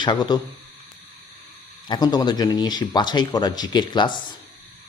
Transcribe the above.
স্বাগত। এখন তোমাদের জন্য নিয়ে এসেছি বাছাই করা জিকের ক্লাস।